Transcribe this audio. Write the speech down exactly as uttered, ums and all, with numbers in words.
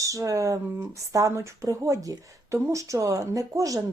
Стануть в пригоді, тому що не кожен.